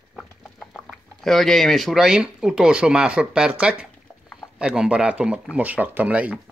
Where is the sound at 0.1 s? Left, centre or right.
Centre.